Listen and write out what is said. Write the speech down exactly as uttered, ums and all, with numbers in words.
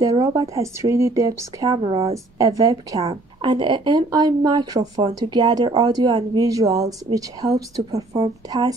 The robot has three D depth cameras, a webcam, and a M I microphone to gather audio and visuals, which helps to perform tasks.